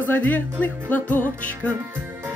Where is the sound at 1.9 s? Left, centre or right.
Right.